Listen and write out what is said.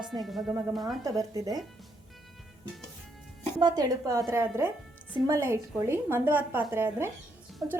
ವಾಸನೆ ಘಮ ಘಮ ಘಮ ಅಂತ ಬರ್ತಿದೆ. ತುಂಬ ತೆಳು ಪಾತ್ರೆ ಆದರೆ ಸಿಮ್ಮಲ್ಲೇ ಇಟ್ಕೊಳ್ಳಿ, ಮಂದವಾದ ಪಾತ್ರೆ ಆದರೆ ಒಂಚೂರು.